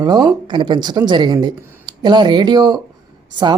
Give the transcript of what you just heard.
కనిపించడం జరిగింది. ఇలా రేడియో.